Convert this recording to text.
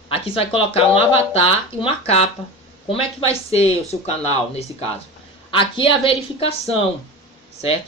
Aqui você vai colocar um avatar e uma capa. Como é que vai ser o seu canal nesse caso? Aqui é a verificação, certo?